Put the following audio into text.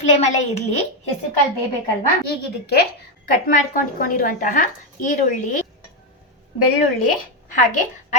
ಫ್ಲೇಮಲ್ಲೇ ಇರಲಿ, ಹೆಸರು ಕಾಳು ಬೇಯಬೇಕಲ್ವಾ. ಈಗ ಇದಕ್ಕೆ ಕಟ್ ಮಾಡ್ಕೊಂಡಿರುವಂತಹ ಈರುಳ್ಳಿ, ಬೆಳ್ಳುಳ್ಳಿ ಹಾಗೆ.